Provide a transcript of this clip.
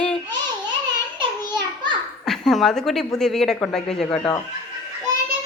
മധുക്കുട്ടി പുതിയ വീടൊക്കെ ഉണ്ടാക്കി വെച്ചേക്കോ കേട്ടോ.